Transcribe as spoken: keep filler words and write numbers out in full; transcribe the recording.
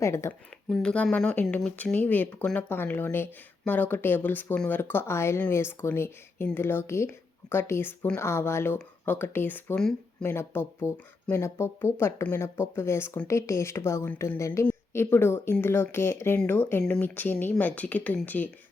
పెడదాం. ముందుగా మనం ఎండుమిర్చిని వేపుకున్న పాన్లోనే మరొక టేబుల్ స్పూన్ వరకు ఆయిల్ని వేసుకొని ఇందులోకి ఒక టీ స్పూన్ ఆవాలు, ఒక టీ స్పూన్ మినప్పప్పు, మినపప్పు పట్టు మినప్పప్పు వేసుకుంటే టేస్ట్ బాగుంటుందండి. ఇప్పుడు ఇందులోకి రెండు ఎండుమిర్చిని మజ్జికి తుంచి.